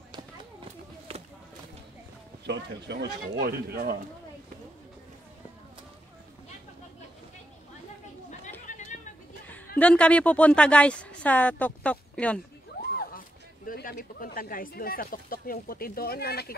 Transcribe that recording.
上去坐啊先至啦嘛。 Doon kami pupunta guys sa Tuktok yon. Doon kami pupunta guys, doon sa tuktok yung puti doon na.